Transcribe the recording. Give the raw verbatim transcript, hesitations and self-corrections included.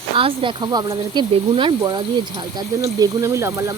আজ দেখাবো আপনাদেরকে বেগুন আর বড়া দিয়ে ঝাল। তার জন্য বেগুন আমি লম্বা লম্বা।